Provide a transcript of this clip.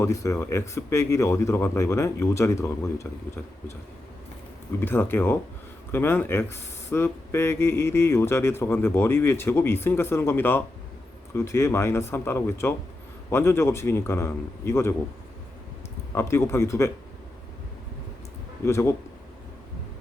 어디 있어요? x 빼기 1이 어디 들어간다 이번엔? 요 자리 들어간 거야. 요 자리, 요 자리, 요 자리. 이거 밑에 닫게요. 그러면 x 빼기 1이 요 자리에 들어갔는데 머리 위에 제곱이 있으니까 쓰는 겁니다. 그리고 뒤에 마이너스 3 따라오겠죠? 완전 제곱식이니까는 이거 제곱, 앞뒤 곱하기 2배, 이거 제곱.